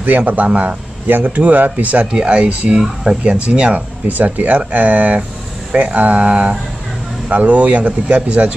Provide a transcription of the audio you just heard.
Itu yang pertama. Yang kedua bisa di IC bagian sinyal, bisa di RF, PA. Lalu yang ketiga bisa